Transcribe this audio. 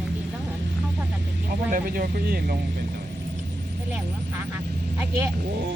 ดีแล้วเหรอเข้าพากันไปเก็บ เอาคนไหนไปโยนเก้าอี้ลงเป็นอะไร ไปแหลงแล้วขาหักอาเจ๊ โอ้